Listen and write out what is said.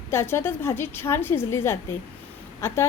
त्याच्यातच भाजी छान शिजली जाते. आता.